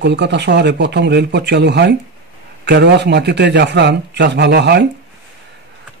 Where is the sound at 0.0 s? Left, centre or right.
Right.